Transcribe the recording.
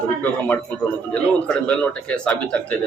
ದುರುಪಯೋಗ ಮಾಡಿಕೊಂಡ್ರು ಅನ್ನೋದು ಎಲ್ಲೋ ಒಂದು ಕಡೆ ಮೇಲ್ನೋಟಕ್ಕೆ ಸಾಬೀತಾಗ್ತಾ ಇದೆ.